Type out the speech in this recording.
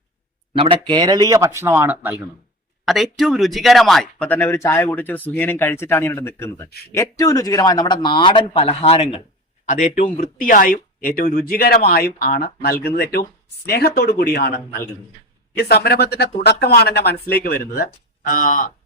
നമ്മുടെ കേരളീയ ഭക്ഷണമാണ് നൽകുന്നത്. അത് ഏറ്റവും രുചികരമായി, ഇപ്പൊ തന്നെ ഒരു ചായ കുടിച്ചൊരു സുഹേനും കഴിച്ചിട്ടാണ് ഞാൻ ഇവിടെ നിൽക്കുന്നത്. ഏറ്റവും രുചികരമായി നമ്മുടെ നാടൻ പലഹാരങ്ങൾ അത് ഏറ്റവും വൃത്തിയായും ഏറ്റവും രുചികരമായും ആണ് നൽകുന്നത്. ഏറ്റവും സ്നേഹത്തോടു കൂടിയാണ് നൽകുന്നത്. ഈ സംരംഭത്തിന്റെ തുടക്കമാണ് എന്റെ മനസ്സിലേക്ക് വരുന്നത്.